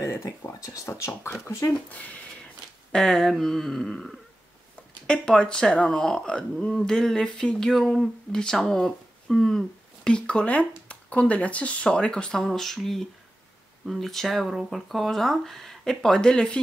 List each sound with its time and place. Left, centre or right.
0.0 s a sound: left
0.5 s speech: left
1.9 s speech: centre
2.9 s speech: centre